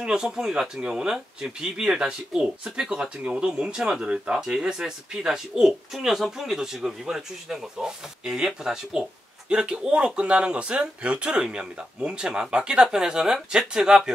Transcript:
충전 선풍기 같은 경우는 지금 BBL-O, 스피커 같은 경우도 몸체만 들어있다. JSSP-O, 충전 선풍기도 지금 이번에 출시된 것도 AF-O. 이렇게 O로 끝나는 것은 베어투를 의미합니다. 몸체만. 마키다 편에서는 Z가